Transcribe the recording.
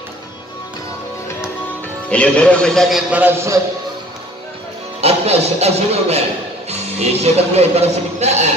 Eleutero may tangan para sa Atlas Asiloma. Iset ang play para sa gitna.